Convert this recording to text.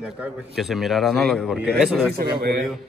De acá, güey. Que se mirara, ¿no? Porque eso sí se va a ver.